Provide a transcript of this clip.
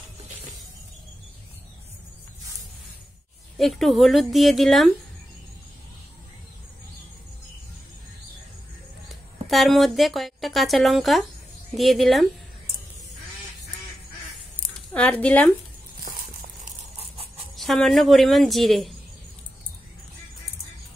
একটু হলুদ দিয়ে দিলাম। তার মধ্যে কয়েকটা কাঁচা লঙ্কা দিয়ে দিলাম। আর দিলাম সামান্য পরিমাণ জিরে।